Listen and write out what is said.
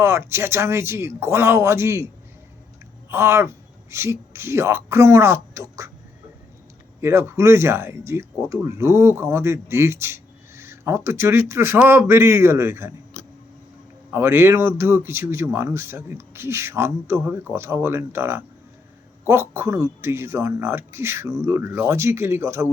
চেঁচামেচি, গলাবাজি, আর সে কি আক্রমণাত্মক। এরা ভুলে যায় যে কত লোক আমাদের দেখছে, আমার তো চরিত্র সব বেরিয়ে গেল এখানে। আবার এর মধ্যেও কিছু কিছু মানুষ থাকেন, কি শান্তভাবে কথা বলেন তারা, কখনো উত্তেজিত হন না, আর কি সুন্দর লজিক্যালি কথা।